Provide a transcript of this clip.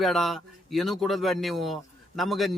ಬೇಡ, ಏನೂ ಕೊಡೋದು ಬೇಡ ನೀವು ನಮಗೆ.